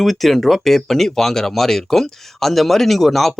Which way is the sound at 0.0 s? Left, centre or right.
Centre.